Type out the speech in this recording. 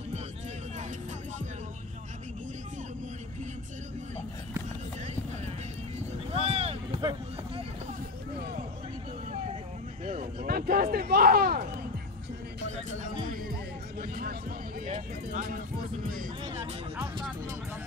Fantastic bar!